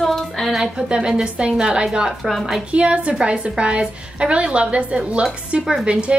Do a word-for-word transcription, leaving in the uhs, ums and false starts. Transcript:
And I put them in this thing that I got from IKEA. Surprise, surprise. I really love this. It looks super vintage.